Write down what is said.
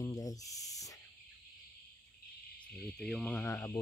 Guys. So ito yung mga abo.